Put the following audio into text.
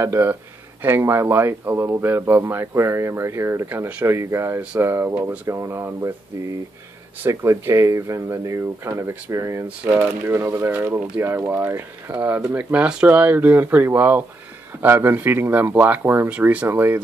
Had to hang my light a little bit above my aquarium right here to kind of show you guys what was going on with the cichlid cave and the new kind of experience I'm doing over there, a little DIY. The Macmasteri are doing pretty well. I've been feeding them blackworms recently.